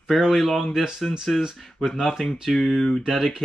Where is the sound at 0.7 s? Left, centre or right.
Centre.